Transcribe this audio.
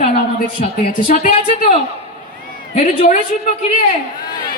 তারা আমাদের সাথে আছে, সাথে আছে তো? একটু জোরে শুনবো কি রে?